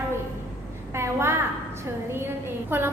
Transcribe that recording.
แปลว่าเชอร์รี่นั่นเองผล